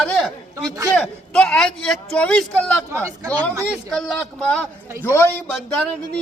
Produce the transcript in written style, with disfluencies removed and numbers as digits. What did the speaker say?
ઈચ્છે તો આજ એક 24 કલાકમાં, 24 કલાકમાં જો એ બંધારણની.